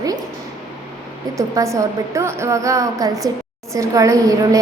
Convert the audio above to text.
ತುಪ್ಪ ಸವರ್ಬಿಟ್ಟು ಇವಾಗ ಕಲಸಿಟ್ಟು ಹೆಸರುಕಾಳು, ಈರುಳ್ಳಿ.